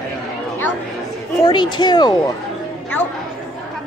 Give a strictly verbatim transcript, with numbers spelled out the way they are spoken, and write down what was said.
Nope. forty-two. Nope.